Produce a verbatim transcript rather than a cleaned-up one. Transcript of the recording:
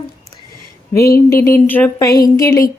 வேண்டி நின்ற பைங்கிளி.